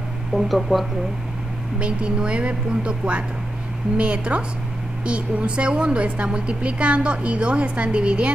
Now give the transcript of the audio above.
Punto 4. 29.4 metros y un segundo está multiplicando y 2 están dividiendo.